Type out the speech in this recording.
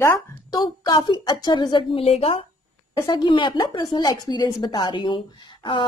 तो काफी अच्छा रिजल्ट मिलेगा, जैसा कि मैं अपना पर्सनल एक्सपीरियंस बता रही हूँ।